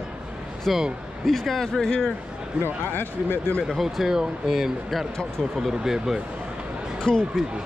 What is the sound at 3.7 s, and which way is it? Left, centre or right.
Speech, centre.